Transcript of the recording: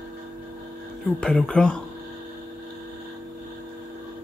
Little pedal car.